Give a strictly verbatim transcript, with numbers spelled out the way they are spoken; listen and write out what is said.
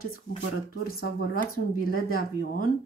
Faceți cumpărături sau vă luați un bilet de avion.